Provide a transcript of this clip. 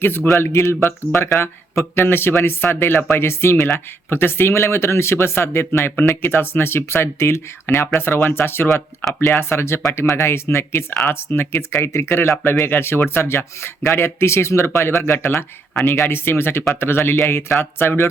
नक्कीच गुलाल गिल बरं का. फक्त नशिबाने साथ द्यायला पाहिजे सीमेला. फक्त सीमेला मित्रांनो नशीबच साथ देत नाही, पण नक्कीच आज नशीब साथ देईल आणि आपल्या सर्वांचा आशीर्वाद आपल्या सर्जा पाठीमागे आहेच. नक्कीच आज नक्कीच काहीतरी करेल आपला वेगळा शेवट सर्जा. गाडी अतिशय सुंदर पाहिली बरं गटाला आणि गाडी सेमीसाठी पात्र झालेली आहे. तर आजचा व्हिडिओ.